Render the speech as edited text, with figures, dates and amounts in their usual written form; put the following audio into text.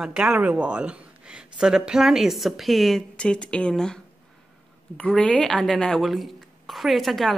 A gallery wall. So the plan is to paint it in gray, and then I will create a gallery.